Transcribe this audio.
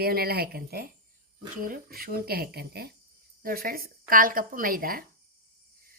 ಬೇವನೆಲ್ಲ ಹಾಕಂತೆ, ಒಂಚೂರು ಶುಂಠಿ ಹಾಕಂತೆ. ನೋಡಿ ಫ್ರೆಂಡ್ಸ್, 1/4 ಕಪ್ಪು ಮೈದಾ.